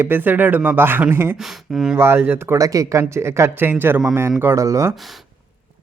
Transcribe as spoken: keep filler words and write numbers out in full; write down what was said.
లేపేసాడు మా బావని. వాళ్ళ చేత కూడా కేక్ కట్ చేయించారు మా మేనకోడళ్ళు.